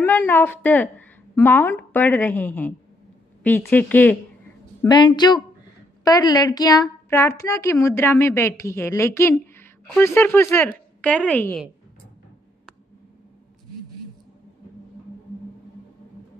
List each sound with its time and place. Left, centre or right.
0.0 s a woman's voice: centre
4.8 s a woman's voice: centre